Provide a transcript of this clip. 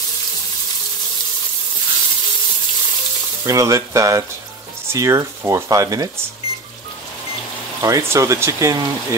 We're gonna let that sear for 5 minutes. Alright, so the chicken